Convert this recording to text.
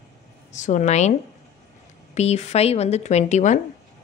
So 9, P5 வந்து 21.